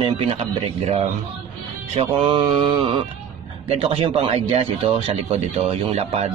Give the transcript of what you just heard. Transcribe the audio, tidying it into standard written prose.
Yung pinaka brake drum. So kung ganito kasi yung pang-adjust ito sa likod ito, yung lapad.